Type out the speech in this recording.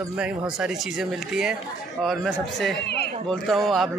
में बहुत सारी चीज़ें मिलती हैं और मैं सबसे बोलता हूँ आप।